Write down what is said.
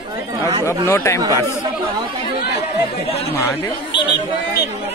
अब no time pass. Mahadev.